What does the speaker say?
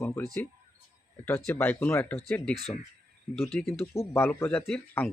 করেছি। একটা হচ্ছে বাইকুনুর, একটা হচ্ছে ডিকসন। দুটি কিন্তু খুব ভালো প্রজাতির আঙ্গুর।